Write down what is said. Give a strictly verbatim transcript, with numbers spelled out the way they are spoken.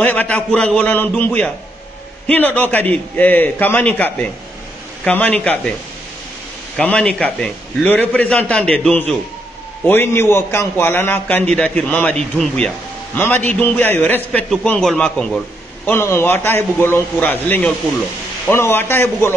Heɓata courage wala noon Dumbuya. Hino ɗo kadi e kamani kaɓɓe kamani kaɓɓe kamani kaɓɓe le représentant des Donzo o inni wo kanko alana candidature Mamadi Dumbuya. Mamadi Dumbuya yo respecte konngol makko ngol. Ono on wawata heɓugol on courage leñol pullo, ono wawata heɓugol.